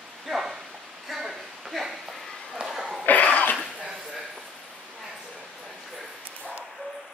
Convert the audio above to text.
Heel. Come on. Heel. Let's go. That's it. That's it. That's good.